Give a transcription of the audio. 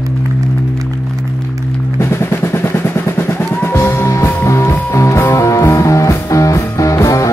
(no speech)